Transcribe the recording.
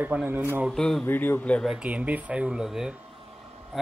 பண்ண நின்று விட்டு video playback MP5 உள்ளது.